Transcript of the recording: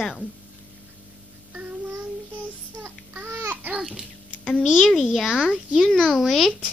Amelia, you know it.